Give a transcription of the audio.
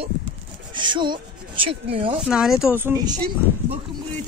Şu çıkmıyor. Lanet olsun. Eşim bakın burayı.